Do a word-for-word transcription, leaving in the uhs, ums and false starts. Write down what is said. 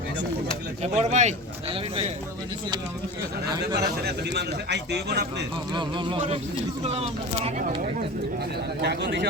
বড় ভাই। ব্যাপার আছে না, এতটি মানুষ আইতে হইব না আপনি। জাগো।